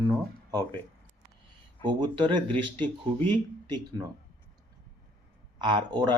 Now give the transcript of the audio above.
হবে। কবুতরের দৃষ্টি খুবই তীক্ষ্ণ, আর ওরা।